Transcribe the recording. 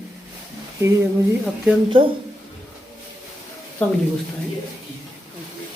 ही म्हणजे अत्यंत चांगली गोष्ट आहे.